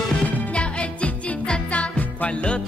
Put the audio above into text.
鸟儿叽叽喳喳，快乐。